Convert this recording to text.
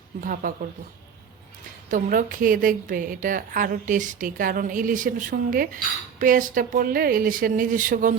ভাপা করব। তোমরাও খেয়ে দেখবে, এটা আরও টেস্টি, কারণ ইলিশের সঙ্গে পেঁয়াজটা পড়লে ইলিশের নিজস্ব গন্ধ।